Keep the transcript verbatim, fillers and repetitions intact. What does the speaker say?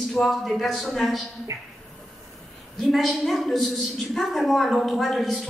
L'histoire, des personnages. L'imaginaire ne se situe pas vraiment à l'endroit de l'histoire.